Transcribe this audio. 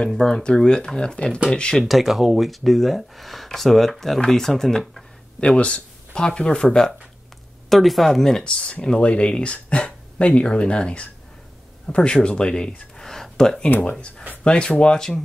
And burn through it, and it should take a whole week to do that. So that'll be something that it was popular for about 35 minutes in the late 80s, maybe early 90s. I'm pretty sure it was the late 80s. But anyways, thanks for watching.